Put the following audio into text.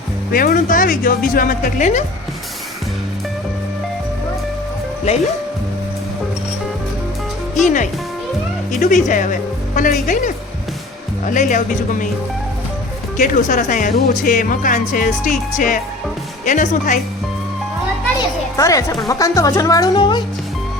વેવણું તો આવી ગયો, બીજું આમાં કંઈક લે ને, લઈ લે. ઈ નહીં, ઈ ડૂબી જાય. હવે પલળી ગઈ ને, લઈ લે હવે બીજું ગમે ઈ. કેટલું સરસ અહીંયા રૂ છે, મકાન છે, સ્ટીક છે. એને શું થાય? તરે છે, પણ મકાન તો વજનવાળું ન હોય.